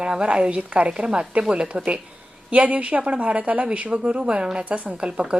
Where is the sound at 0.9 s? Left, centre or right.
Right.